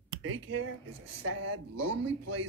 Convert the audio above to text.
Daycare is a sad, lonely place.